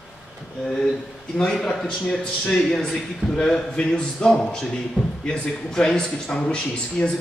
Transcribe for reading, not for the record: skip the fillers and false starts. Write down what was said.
No i praktycznie trzy języki, które wyniósł z domu, czyli język ukraiński czy tam rusiński, język